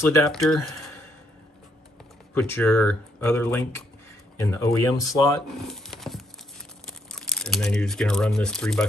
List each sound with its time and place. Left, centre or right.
0.0 s speech: centre
2.3 s speech: centre
5.7 s a sound: centre
6.9 s speech: centre